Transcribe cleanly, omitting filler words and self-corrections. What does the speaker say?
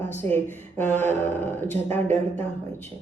પાસે જતા ડરતા હોય છે.